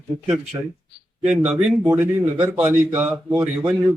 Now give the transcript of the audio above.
મુખ્ય વિષય કે નવીન બોડેલી નગરપાલિકાનો રેવન્યુ.